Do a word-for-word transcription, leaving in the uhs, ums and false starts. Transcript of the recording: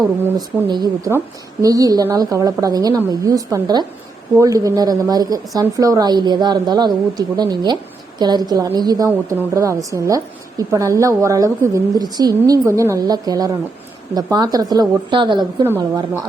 ஒரு மூணு ஸ்பூன் நெய் ஊற்றுறோம். நெய் இல்லைனாலும் கவலைப்படாதீங்க. நம்ம யூஸ் பண்ணுற கோல்டு வின்னர் அந்த மாதிரி சன்ஃப்ளவர் ஆயில் எதாக இருந்தாலும் அதை ஊற்றி கூட நீங்கள் கிளறிக்கலாம். நெய் தான் ஊற்றணுன்றது அவசியம் இல்லை. இப்போ நல்லா ஓரளவுக்கு வெந்துருச்சு. இன்னும் கொஞ்சம் நல்லா கிளறணும். இந்த பாத்திரத்தில் ஒட்டாத அளவுக்கு நம்ம வரணும்.